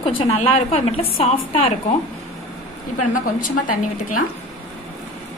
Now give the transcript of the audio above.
கொஞ்சம் நல்லா இருக்கும். அது மட்டும் சாஃப்டாக இருக்கும். இப்போ நம்ம கொஞ்சமாக தண்ணி விட்டுக்கலாம்.